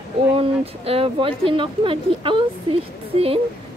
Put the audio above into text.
Und wollt ihr nochmal die Aussicht sehen?